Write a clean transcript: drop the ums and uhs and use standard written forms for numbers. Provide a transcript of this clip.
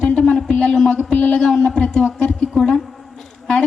అంటే మన పిల్లలు మగపిల్లలుగా ఉన్న ప్రతి ఒక్కరికి కూడా.